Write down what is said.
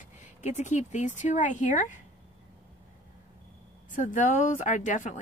Get to keep these two right here. So those are definitely